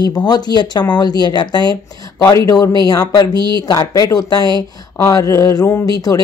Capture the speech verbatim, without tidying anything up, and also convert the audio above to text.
बहुत ही अच्छा माहौल दिया जाता है। कॉरिडोर में यहाँ पर भी कारपेट होता है और रूम भी थोड़े।